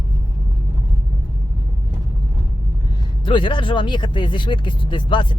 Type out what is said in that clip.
Друзі, раджу вам їхати зі швидкістю десь 20.